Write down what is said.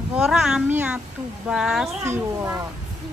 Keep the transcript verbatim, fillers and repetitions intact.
Agora ami atu ba SeaWorld.